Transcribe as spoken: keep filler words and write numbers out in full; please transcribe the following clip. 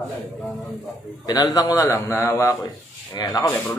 Pinalitan ko na lang, naawa ko eh. Ngayon, ako may problema.